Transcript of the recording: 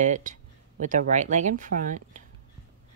With the right leg in front.